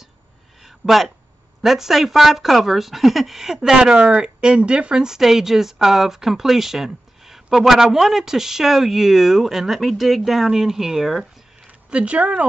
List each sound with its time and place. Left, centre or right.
0.6 s a sound: centre
1.6 s speech: centre
11.9 s speech: right